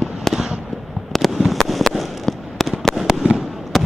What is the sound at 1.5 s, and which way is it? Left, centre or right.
Fireworks, centre.